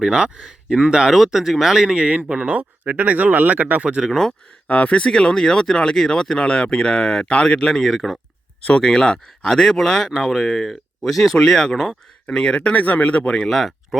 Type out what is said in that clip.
அப்படின்னா இந்த 65க்கு மேலே நீங்கள் எய்ம் பண்ணணும். ரிட்டன் எக்ஸாம் நல்ல கட் ஆஃப் வச்சிருக்கணும். ஃபிசிக்கலில் வந்து 24க்கு 24 அப்படிங்கிற டார்கெட்டில் நீங்கள் இருக்கணும். ஸோ ஓகேங்களா? அதே போல் நான் ஒரு விஷயம் சொல்லியே ஆகணும். நீங்கள் ரிட்டன் எக்ஸாம் எழுத போகிறீங்களா?